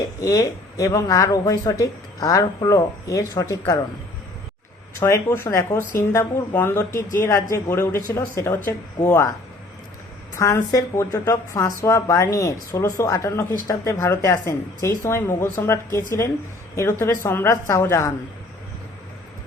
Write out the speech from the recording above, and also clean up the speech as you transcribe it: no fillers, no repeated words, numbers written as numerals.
এ এবং আর উভয় সঠিক, আর হলো এর সঠিক কারণ। ছয়ের প্রশ্ন দেখো, সিন্দাপুর বন্দরটি যে রাজ্যে গড়ে উঠেছিল সেটা হচ্ছে গোয়া। ফ্রান্সের পর্যটক ফ্রাঁসোয়া বার্নিয়ের 1658 খ্রিস্টাব্দে ভারতে আসেন। সেই সময় মুঘল সম্রাট কে ছিলেন? এর উত্তর হবে সম্রাট শাহজাহান।